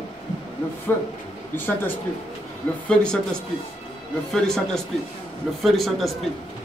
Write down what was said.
Le feu du Saint-Esprit. Le feu du Saint-Esprit. Le feu du Saint-Esprit. Le feu du Saint-Esprit.